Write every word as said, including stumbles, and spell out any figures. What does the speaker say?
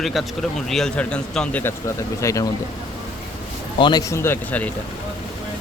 কাজ করে এবং রিয়েল ঝাড়খান স্টোন দিয়ে কাজ করা থাকবে শাড়িটার মধ্যে। অনেক সুন্দর একটা শাড়ি এটা।